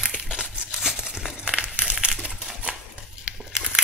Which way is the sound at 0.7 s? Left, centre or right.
Centre.